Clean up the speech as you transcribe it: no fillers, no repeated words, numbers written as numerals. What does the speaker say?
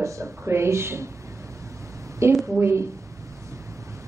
Of creation. If we